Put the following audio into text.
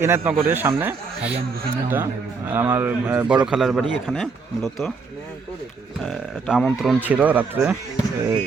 এনায়েতনগরের সামনে এটা আমার বড় খালার বাড়ি এখানে মূলত। একটা আমন্ত্রণ ছিল রাত্রে।